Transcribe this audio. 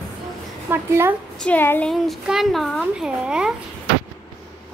मतलब चैलेंज का नाम है।